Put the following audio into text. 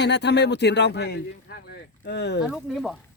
นะถ้าแม่บุญถินร้องเพลง เออ ลูกนี้บอก